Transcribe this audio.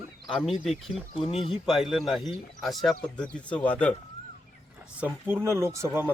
आम्ही देखील कोणीही पाहिलं नाही अशा पद्धतीचं वादळ संपूर्ण लोकसभा.